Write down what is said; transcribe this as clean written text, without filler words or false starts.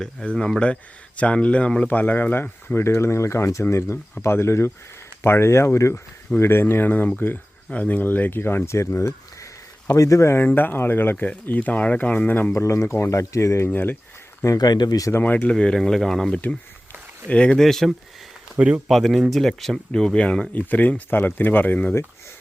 അത് നമ്മുടെ ചാനലിൽ നമ്മൾ പല പല വീടുകൾ നിങ്ങൾ കാണിച്ചു തന്നിരുന്നു. അപ്പോൾ അതിലൊരു പഴയ ഒരു വീട് തന്നെയാണ് നമുക്ക് നിങ്ങളിലേക്ക് കാണിച്ചു തരുന്നത്. അപ്പോൾ ഇത് വേണ്ട ആളുകളൊക്കെ ഈ താഴെ കാണുന്ന നമ്പറിലൊന്ന് കോൺടാക്റ്റ് ചെയ്ത് കഴിഞ്ഞാൽ നിങ്ങൾക്ക് അതിന്റെ വിശദമായിട്ടുള്ള വിവരങ്ങൾ കാണാൻ പറ്റും. ഏകദേശം ഒരു 15 ലക്ഷം രൂപയാണ് ഇത്രയും സ്ഥലത്തിന് പറയുന്നത്.